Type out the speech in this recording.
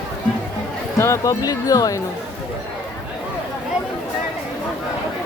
તમે પબ્લિક જોવો એનું.